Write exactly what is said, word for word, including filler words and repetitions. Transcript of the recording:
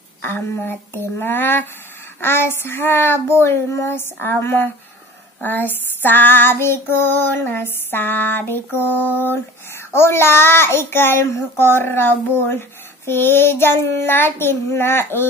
Amatima ashabul mas'amah. As-sabiqun as-sabiqun ulaikal muqarrabun fi jannatin na'im.